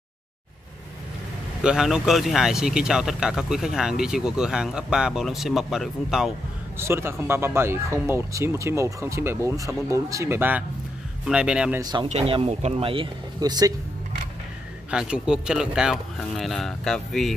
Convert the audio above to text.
Cửa hàng nông cơ Duy Hải xin kính chào tất cả các quý khách hàng. Địa chỉ của cửa hàng ấp 3 Bầu Lâm Xuyên Mộc, Bà Rịa Vũng Tàu, số điện thoại 0337 01 9191 0974 644 973. Hôm nay bên em lên sóng cho anh em một con máy cưa xích hàng Trung Quốc chất lượng cao. Hàng này là KV.